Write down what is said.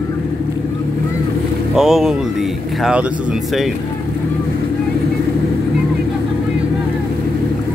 Holy cow, this is insane.